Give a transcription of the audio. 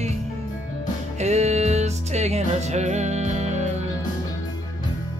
Is taking a turn.